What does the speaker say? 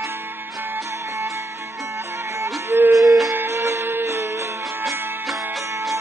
(no speech)